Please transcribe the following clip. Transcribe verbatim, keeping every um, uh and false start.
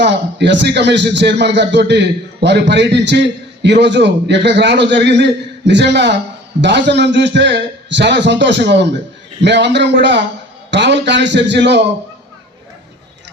SC commission chairman గారితో వారు పర్యటించి ఈరోజు ఇక్కడికి రావడం జరిగింది. నిజంగా దాసన్నను చూస్తే చాలా సంతోషంగా ఉంది. మేమందరం కూడా కావలి కాన్స్టిట్యున్సీలో.